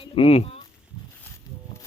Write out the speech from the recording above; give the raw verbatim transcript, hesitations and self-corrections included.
อืม